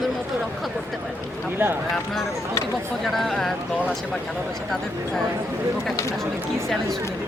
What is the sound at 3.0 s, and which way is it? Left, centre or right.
Speech, centre.